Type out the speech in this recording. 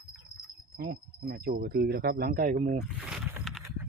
เอ้าหน้าโจก็ถือแล้วครับหลังใกล้ก็มู